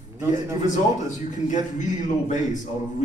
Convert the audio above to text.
The result is you can get really low bass out of